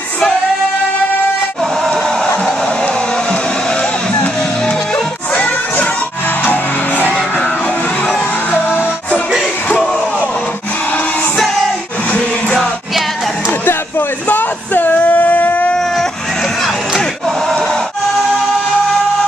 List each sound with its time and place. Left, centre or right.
1.6 s a sound: centre
2.9 s vehicle: centre
5.3 s crowd: left
6.4 s music: left
14.2 s a sound: left
15.8 s baby cry: centre